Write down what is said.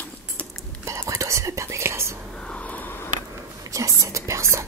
Bah d'après toi, c'est la pire des classes. Il y a 7 personnes.